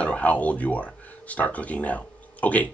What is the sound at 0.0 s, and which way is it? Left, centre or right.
Speech, left.